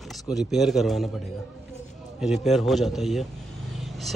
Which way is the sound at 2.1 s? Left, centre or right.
Centre.